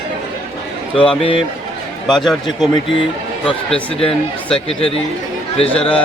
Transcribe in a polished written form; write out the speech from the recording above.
তো আমি বাজার যে committee, president, secretary, treasurer.